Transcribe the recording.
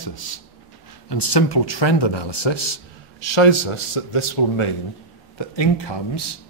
And simple trend analysis shows us that this will mean that incomes